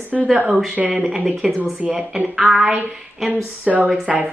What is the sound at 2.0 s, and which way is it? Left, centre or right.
Speech, centre.